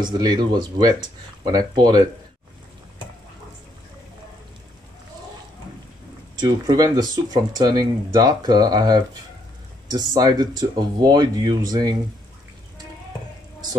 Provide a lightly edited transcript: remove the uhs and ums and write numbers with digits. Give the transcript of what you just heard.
The ladle was wet when I poured it. To prevent the soup from turning darker, I have decided to avoid using.